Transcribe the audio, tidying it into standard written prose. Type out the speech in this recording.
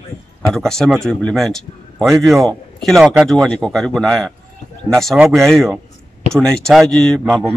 Na tukasema tu implement. Kwa hivyo kila wakati huwa niko karibu na haya, na sababu ya hiyo tunahitaji mambo.